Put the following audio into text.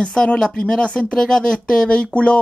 Comenzaron las primeras entregas de este vehículo.